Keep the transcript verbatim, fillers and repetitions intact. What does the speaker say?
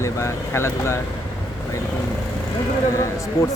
বা খেলাধুলার বা এরকম স্পোর্টস।